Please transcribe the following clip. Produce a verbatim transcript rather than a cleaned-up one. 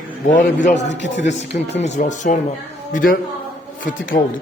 Bu ara biraz likidite sıkıntımız var, sorma. Bir de fıtık olduk.